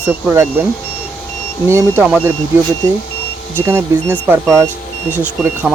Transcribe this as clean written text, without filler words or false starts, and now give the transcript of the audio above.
Save করে রাখবেন নিয়মিত আমাদের ভিডিও পেতে, যেখানে বিজনেস পারপাস, বিশেষ করে খামার।